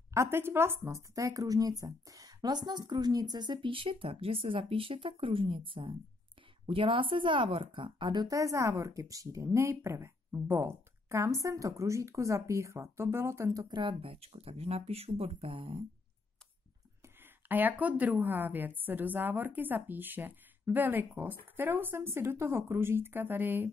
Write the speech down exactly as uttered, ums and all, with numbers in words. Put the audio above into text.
A teď vlastnost té kružnice. Vlastnost kružnice se píše tak, že se zapíše ta kružnice, udělá se závorka a do té závorky přijde nejprve bod, kam jsem to kružítko zapíchla. To bylo tentokrát Bčko, takže napíšu bod B. A jako druhá věc se do závorky zapíše velikost, kterou jsem si do toho kružítka tady